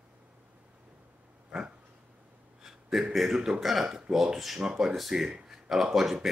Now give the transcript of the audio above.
Né? Depende do teu caráter. Tua autoestima pode ser, ela pode